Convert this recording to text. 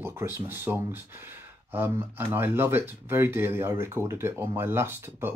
The Christmas songs. And I love it very dearly. I recorded it on my last but